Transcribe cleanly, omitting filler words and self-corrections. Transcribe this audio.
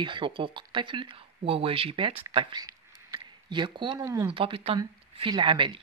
حقوق الطفل وواجبات الطفل. يكون منضبطا في العمل.